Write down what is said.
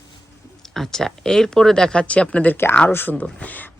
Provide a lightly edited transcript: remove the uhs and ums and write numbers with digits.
আচ্ছা, এরপরে দেখাচ্ছি আপনাদেরকে আরও সুন্দর।